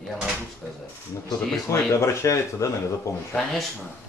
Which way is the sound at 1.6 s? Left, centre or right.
Left.